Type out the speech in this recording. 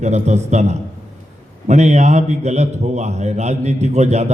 करत असताना म्हणे, यहाँ भी गलत हुआ है, राजनीति को ज़्यादा.